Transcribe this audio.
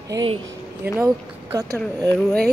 Hey, you know Qatar Airways?